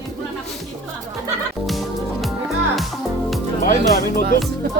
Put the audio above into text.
Mai na, ni no.